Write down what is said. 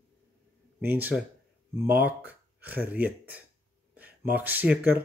Mense, maak gereed. Maak seker.